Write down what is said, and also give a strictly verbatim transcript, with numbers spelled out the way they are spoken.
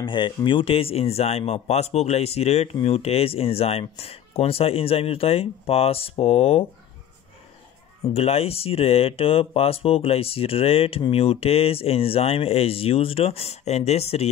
है mutase enzyme, phosphoglycerate mutase enzyme. कौन सा एंजाइम यूज होता है? Phospho glycerate phosphoglycerate mutase enzyme is used in this.